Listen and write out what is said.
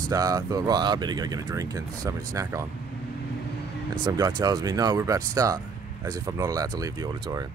I thought, right, I better go get a drink and something to snack on. And some guy tells me, no, we're about to start, as if I'm not allowed to leave the auditorium.